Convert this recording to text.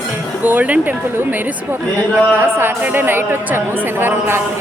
Golden temple మెరిసిపోతుంది అనమాట. Saturday night వచ్చాము, శనివారం రాత్రి.